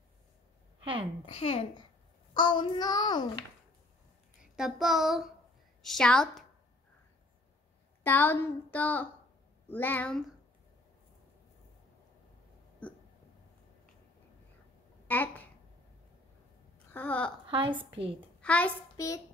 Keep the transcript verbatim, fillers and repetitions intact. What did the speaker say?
Hand. Hand. Oh no! The ball shot down the lane at High speed. High speed.